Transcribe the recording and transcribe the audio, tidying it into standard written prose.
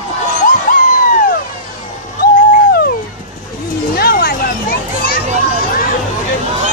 You know I love this.